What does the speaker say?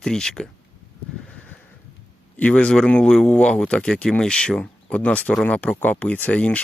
Стрічки. І ви звернули увагу, так як і ми, що одна сторона прокапується, інша.